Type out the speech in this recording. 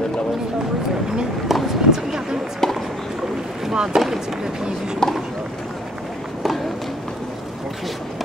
Mais tu peux-tu regarder un petit peu? Pouvoir dire que tu l'as bien vu jouer.